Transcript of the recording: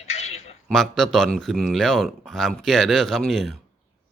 มักแต่ตอนขึ้นแล้วห้ามแก้เด้อคำนี้